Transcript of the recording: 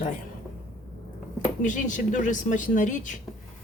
Між іншим, дуже смачна річ.